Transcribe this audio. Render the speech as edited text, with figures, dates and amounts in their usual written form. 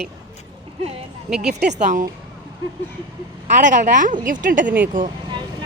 మీకు గిఫ్ట్ ఇస్తాము, ఆడగలరా? గిఫ్ట్ ఉంటుంది మీకు.